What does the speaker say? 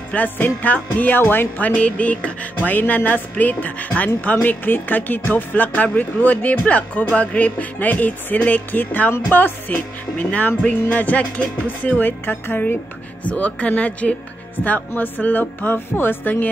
Placenta, me a wine pon the dick, wine and a split, and pa me clit, cocky tough like a brick, load the black over grip. Now it select it and bust it. Me nah bring no jacket, pussy wet cock a rip, so can I drip? Stop muscle up and force down your.